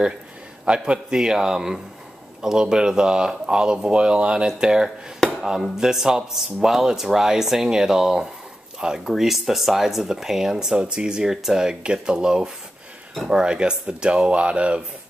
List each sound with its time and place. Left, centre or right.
0.7 s speech: centre